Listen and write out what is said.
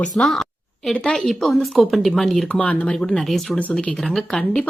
கோர்ஸ்லாம் எடுத்தா இப்போ வந்து scope and demand இருக்குமா, அந்த மாதிரி கூட நிறைய ஸ்டூடெண்ட்ஸ் வந்து கேட்குறாங்க. கண்டிப்பாக.